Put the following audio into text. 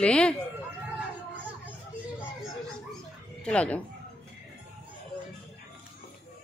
ले चला जाओ।